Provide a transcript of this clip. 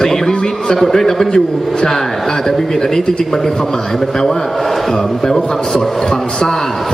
สีวิวิต สะกดด้วย W ใช่ แต่วิวิตอันนี้จริง ๆ มันมีความหมายมันแปลว่าความสดความซ่า